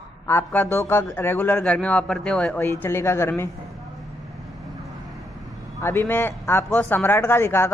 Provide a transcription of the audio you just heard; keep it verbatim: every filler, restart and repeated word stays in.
आपका दो का रेगुलर घर में वापरते हो वही चलेगा घर में। अभी मैं आपको सम्राट का दिखाता।